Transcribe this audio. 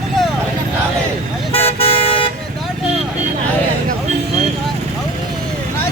YSR.